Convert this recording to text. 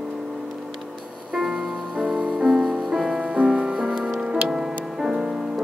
(no speech)